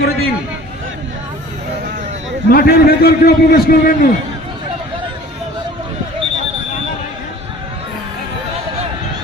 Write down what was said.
করে দিন। মাঠের ভেতর কেউ প্রবেশ করবেন না।